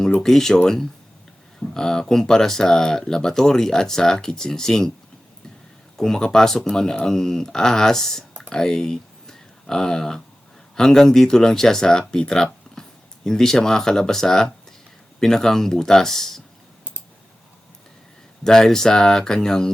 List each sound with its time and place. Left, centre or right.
0.2 s speech: centre
6.0 s speech: centre
8.4 s a sound: centre
10.8 s speech: centre
18.4 s speech: centre